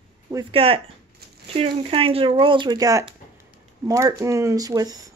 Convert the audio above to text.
We've got two different kinds of rolls. We got Martin's with